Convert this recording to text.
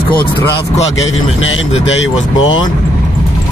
Called Zdravko. I gave him a name the day he was born.